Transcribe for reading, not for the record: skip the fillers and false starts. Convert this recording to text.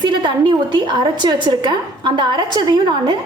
மிக்சியில் தண்ணி ஊற்றி அரைச்சி வச்சுருக்கேன். அந்த அரைச்சதையும் நான்